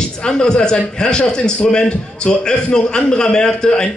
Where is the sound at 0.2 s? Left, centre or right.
Left.